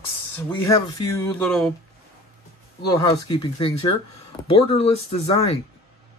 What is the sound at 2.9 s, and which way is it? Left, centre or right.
Speech, centre.